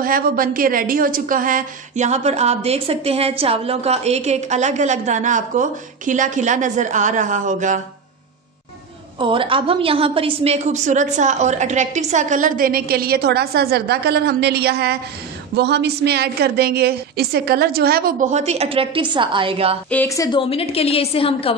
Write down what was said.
है वो बन के रेडी हो चुका है। यहाँ पर आप देख सकते हैं चावलों का एक एक अलग अलग दाना आपको खिला खिला नजर आ रहा होगा। और अब हम यहाँ पर इसमें खूबसूरत सा और अट्रैक्टिव सा कलर देने के लिए थोड़ा सा जर्दा कलर हमने लिया है, वो हम इसमें ऐड कर देंगे। इससे कलर जो है वो बहुत ही अट्रैक्टिव सा आएगा। 1 से 2 मिनट के लिए इसे हम कवर।